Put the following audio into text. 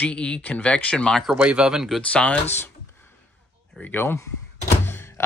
GE convection microwave oven, good size. There you go.